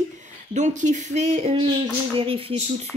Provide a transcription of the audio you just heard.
Donc, qui fait, je vais vérifier tout de suite.